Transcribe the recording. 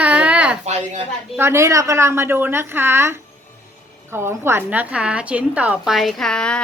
ไฟไง ตอนนี้เรากำลังมาดูนะคะ ของขวัญนะคะ ชิ้นต่อไปค่ะ